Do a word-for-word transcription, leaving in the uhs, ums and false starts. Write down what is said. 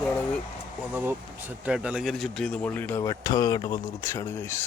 വന്നപ്പോൾ സെറ്റായിട്ട് അലങ്കരിച്ചിട്ടിരുന്നു പള്ളിയുടെ വെട്ടമൊക്കെ കണ്ടപ്പോൾ നിർത്തിയാണ് ഗൈസ്.